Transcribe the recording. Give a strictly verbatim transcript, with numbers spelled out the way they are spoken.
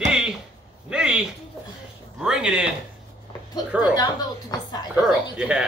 Knee, knee, bring it in. Put curl. The dumbbell to the side. Curl, yeah.